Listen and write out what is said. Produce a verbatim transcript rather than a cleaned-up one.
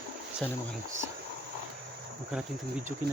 Sana mga lods, makarating tong video kina.